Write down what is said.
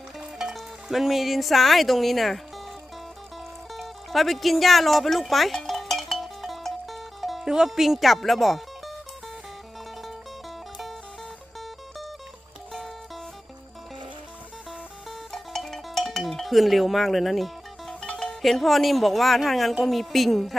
มันมีดินทรายตรงนี้นะ ไปกินหญ้ารอไปลูกไป หรือว่าปิงจับแล้วบ่ ขึ้นเร็วมากเลยนะนี่ เห็นพ่อนิ่มบอกว่าถ้างั้นก็มีปิง